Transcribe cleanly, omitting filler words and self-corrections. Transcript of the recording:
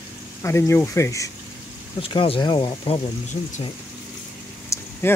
Adding new fish, that's caused a hell of a lot of problems, isn't it? Yeah,